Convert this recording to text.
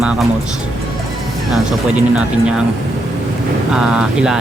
Mga kamots. Yan, so pwede na natin yang hilahin.